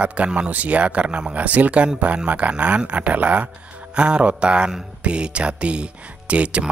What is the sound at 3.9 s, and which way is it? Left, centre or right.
Speech, right.